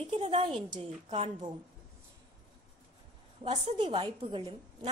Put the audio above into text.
இருக்கிறதா என்று காண்போம். வசதி வாய்ப்புகளும்.